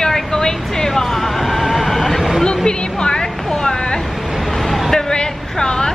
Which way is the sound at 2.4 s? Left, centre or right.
Left.